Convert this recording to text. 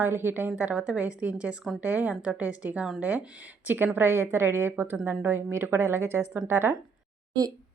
Oil heat అయిన తర్వాత వేసి తీయించేసుకుంటే ఎంతో టేస్టీగా ఉండే చికెన్ ఫ్రై అయితే రెడీ అయిపోతుందండి. మీరు కూడా ఇలాగే చేస్తుంటారా? ఈ